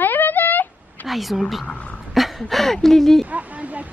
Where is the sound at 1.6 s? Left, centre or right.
Left.